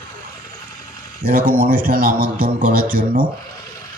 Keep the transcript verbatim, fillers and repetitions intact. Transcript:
এরকম অনুষ্ঠান আমন্ত্রণ করার জন্য।